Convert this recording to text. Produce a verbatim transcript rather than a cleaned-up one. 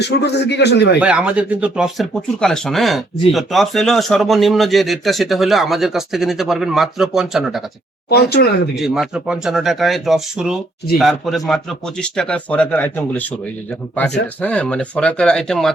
শুরু করতেছে কি করছেন ভাই? ভাই, আমাদের কিন্তু টপস এর প্রচুর কালেকশন, হ্যাঁ। জি। তো টপস হলো সর্বনিম্ন যে রেটটা সেটা হলো আমাদের কাছ থেকে নিতে পারবেন মাত্র পঞ্চান্ন টাকা থেকে। পঞ্চান্ন টাকা থেকে। জি, মাত্র পঞ্চান্ন টাকায় টপস শুরু। জি। তারপরে মাত্র পঁচিশ টাকায় ফরাকের আইটেম গুলো শুরু। এই যে যখন পার্টি আচ্ছা। ড্রেস, হ্যাঁ, মানে ফরাকের আইটেম।